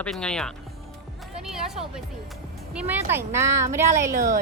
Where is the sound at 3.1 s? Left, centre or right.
Centre.